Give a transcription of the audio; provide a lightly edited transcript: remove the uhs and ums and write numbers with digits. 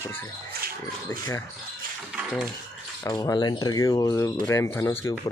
ऊपर से देखा। अब वहाँ लेंटर के वो रैंप है ना, उसके ऊपर।